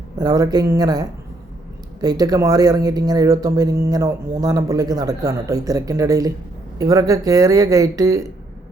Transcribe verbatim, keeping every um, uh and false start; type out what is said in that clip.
അവരൊക്കെ ഇങ്ങനെ ഗേറ്റൊക്കെ മാറി ഇറങ്ങിയിട്ട് ഇങ്ങനെ എഴുപത്തൊമ്പതിന് ഇങ്ങനെ മൂന്നാം നമ്പറിലേക്ക് നടക്കുകയാണ് കേട്ടോ ഈ തിരക്കിന്റെ ഇടയിൽ. ഇവരൊക്കെ കയറിയ ഗേറ്റ്.